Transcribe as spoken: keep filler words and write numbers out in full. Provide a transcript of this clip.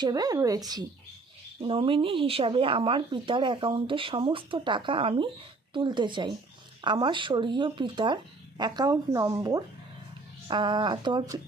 হিসেবে রয়েছি। নমিনি হিসাবে আমার পিতার অ্যাকাউন্টের সমস্ত টাকা আমি তুলতে চাই। আমার স্বর্গীয় পিতার অ্যাকাউন্ট নম্বর তোমার।